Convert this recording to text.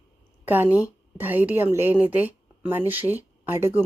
కానీ ధైర్యం లేనిదే మనిషి అడుగు.